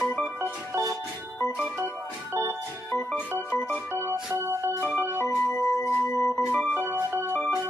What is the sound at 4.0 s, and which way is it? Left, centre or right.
Music, right.